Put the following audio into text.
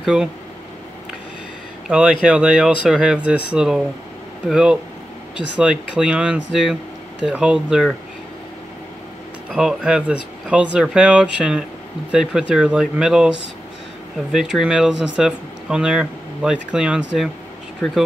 Cool. I like how they also have this little belt, just like Klingons do, that holds their pouch, and they put their like medals, victory medals and stuff on there, like the Klingons do. It's pretty cool.